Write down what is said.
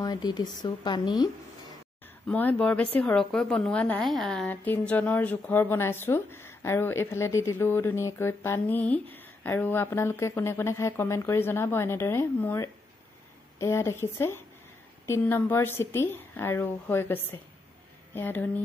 মই দি দিছোঁ পানী। মই বৰ বেছি সৰহকৈ বনোৱা নাই, তিনিজনৰ জোখৰ বনাইছোঁ। আৰু এইফালে দি দিলোঁ ধুনীয়াকৈ পানী। আৰু আপোনালোকে কোনে কোনে খাই কমেণ্ট কৰি জনাব এনেদৰে। মোৰ এয়া দেখিছে 3 নম্বৰ চিটি আৰু হৈ গৈছে। এয়া ধুনীয়া।